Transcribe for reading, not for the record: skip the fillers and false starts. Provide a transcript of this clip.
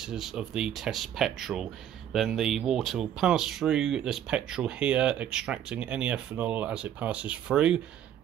Of the test petrol. Then the water will pass through this petrol here, extracting any ethanol as it passes through.